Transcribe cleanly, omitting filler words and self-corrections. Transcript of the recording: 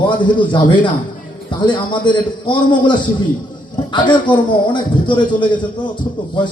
যেহেতু যাবে না, তাহলে আমাদের একটু কর্মগুলো শিখি। আগের কর্ম অনেক ভিতরে চলে গেছে তো, ছোট বয়স।